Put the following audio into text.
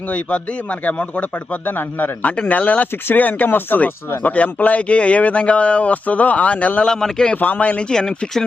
అయిపోద్ది, మనకి అమౌంట్ కూడా పడిపోద్ది అని అంటున్నారండి. అంటే నెల నెల ఫిక్స్డ్గా ఇన్కమ్ వస్తుంది. వస్తుందండి. ఒక ఎంప్లాయీకి ఏ విధంగా వస్తుందో ఆ నెల నెల మనకి ఫామ్ ఆయిల్ నుంచి ఫిక్స్డ్.